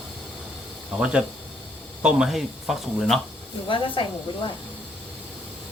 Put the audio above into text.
เราก็จะต้มมาให้ฟักสุกเลยเนาะ หรือว่าจะใส่หมูไปด้วย